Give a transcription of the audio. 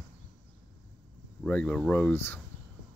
Regular rose.